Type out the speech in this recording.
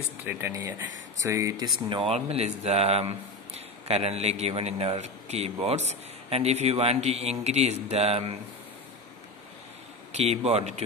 Written here. So it is normal is the currently given in our keyboards, and if you want to increase the keyboard to